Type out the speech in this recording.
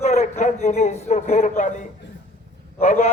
একখান জিনিস, চোখের পানি। বাবা।